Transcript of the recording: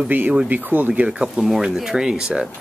It would be cool to get a couple more in the training set.